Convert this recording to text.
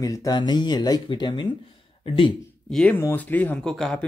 मिलता नहीं है, like vitamin D. ये मोस्टली हमको कहाँ पे